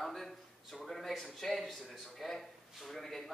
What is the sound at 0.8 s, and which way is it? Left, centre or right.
Speech, centre.